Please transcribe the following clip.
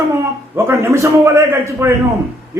ఒక నిమిషము వలె గడిచిపోయాను.